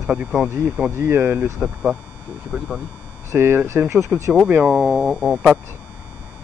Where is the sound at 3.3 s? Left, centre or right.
Right.